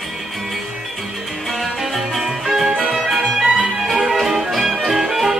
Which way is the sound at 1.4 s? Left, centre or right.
Centre.